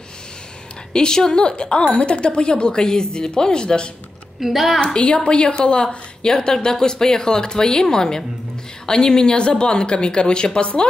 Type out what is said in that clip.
Еще, ну, мы тогда по яблоко ездили, помнишь, Даш? Да. И я поехала, я тогда, Кость, поехала к твоей маме. Они меня за банками, короче, послали.